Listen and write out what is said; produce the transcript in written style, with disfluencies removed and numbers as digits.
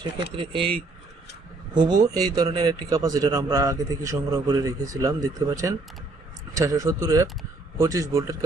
সেক্ষেত্রে এই হুবহু এই ধরনের একটি ক্যাপাসিটর আমরা আগে থেকে সংগ্রহ করে রেখেছিলাম। দেখতে পাচ্ছেন 470 F 25 ভোল্টের।